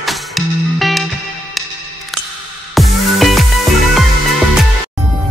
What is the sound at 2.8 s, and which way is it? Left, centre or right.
Music, centre.